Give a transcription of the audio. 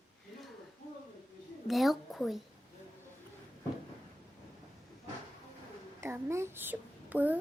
네오코일, 그 다음에 슈프.